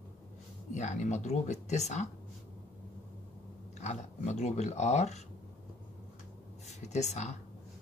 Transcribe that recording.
يعني مضروب التسعة على مضروب ال R في 9.